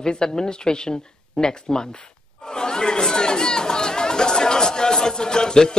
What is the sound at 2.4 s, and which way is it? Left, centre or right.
Chatter, left.